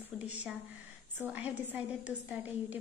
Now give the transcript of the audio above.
Foodisha. So I have decided to start a YouTube